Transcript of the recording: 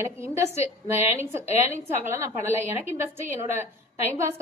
எனக்கு இன்ட்ரெஸ்ட், நான் ஏர்னிங்ஸ் ஆகலாம் நான் பண்ணல. எனக்கு இன்ட்ரெஸ்ட், என்னோட டைம் பாஸ்.